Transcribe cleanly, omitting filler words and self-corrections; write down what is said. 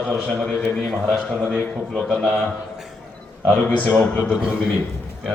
वर्षामध्ये ज्यांनी महाराष्ट्रामध्ये खूप लोकांना आरोग्य सेवा उपलब्ध करून दिली त्या.